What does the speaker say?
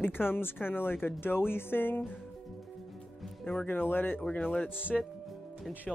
Becomes kind of like a doughy thing. Then we're gonna let it sit and chill.